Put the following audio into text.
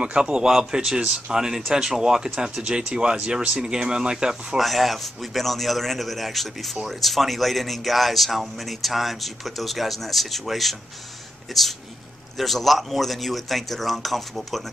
A couple of wild pitches on an intentional walk attempt to JT Wise. You ever seen a game end like that before? I have. We've been on the other end of it actually before. It's funny, late inning guys, how many times you put those guys in that situation. There's a lot more than you would think that are uncomfortable putting a